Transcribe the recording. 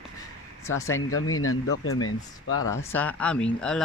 Sasign kami ng documents para sa aming